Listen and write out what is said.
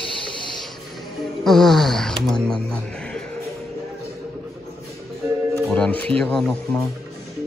Ach, Mann, Mann, Mann. Oder ein Vierer nochmal.